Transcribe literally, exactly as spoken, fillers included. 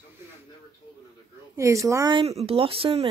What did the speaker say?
Is Lime, Blossom.